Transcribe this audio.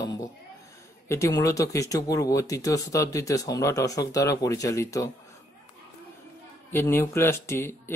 এটি মূলত খ্রিস্টপূর্ব তৃতীয় শতাব্দীতে সম্রাট অশোক দ্বারা পরিচালিত। এর নিউক্লিয়াসটি।